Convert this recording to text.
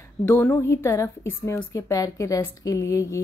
दोनों ही तरफ इसमें उसके पैर के रेस्ट के लिए ये।